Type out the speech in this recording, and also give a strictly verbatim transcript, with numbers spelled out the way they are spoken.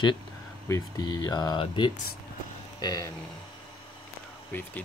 Sheet with the uh, dates and with the.